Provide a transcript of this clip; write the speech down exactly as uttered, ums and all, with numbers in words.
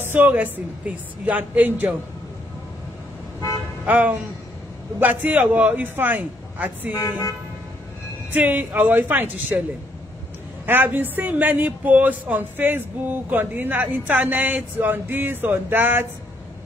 Soul rest in peace. You are an angel. Um, ìgbà tí ọ̀rọ̀ Ifeanyi àti tí ọ̀rọ̀ Ifeanyi ti ṣẹlẹ̀, I have been seeing many posts on Facebook, on the internet, on this, on that.